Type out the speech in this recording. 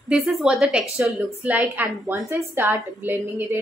This is what the texture looks like, and once I start blending it